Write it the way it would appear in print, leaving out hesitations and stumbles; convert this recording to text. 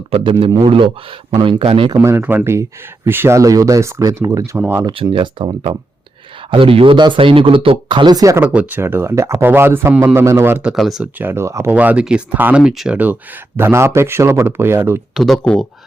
18:3లో మనం ఇంకా అనేకమైనటువంటి విషయాల్లో యూదా ఇస్కరియోతుని గురించి మనం ఆలోచన చేస్తూ ఉంటాం. అతడు యూదా సైనికులతో కలిసి అక్కడికి వచ్చాడు. అంటే అపవాది సంబంధమైన వారితో కలిసి వచ్చాడు, అపవాదికి స్థానం ఇచ్చాడు, ధనాపేక్షలో పడిపోయాడు. తుదకు